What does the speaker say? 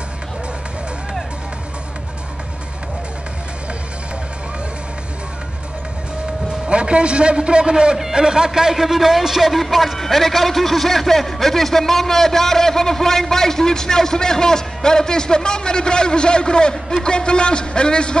Oké, ze zijn vertrokken hoor. En we gaan kijken wie de holeshot hier pakt. En ik had het u gezegd, hè. Het is de man daar van de Flying Bikes die het snelste weg was. Maar het is de man met de druivensuiker hoor. Die komt er langs. En het is